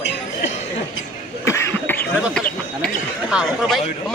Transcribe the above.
1 రూపాయి.